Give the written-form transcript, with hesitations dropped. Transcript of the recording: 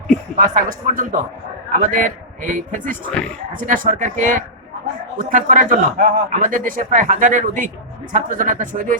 5 August পর্যন্ত আমাদের এই ফ্যাসিস্ট হাসিনা সরকারকে উৎখাত করার জন্য আমাদের দেশে প্রায় হাজারের অধিক ছাত্র জনতা শহীদ হয়েছে।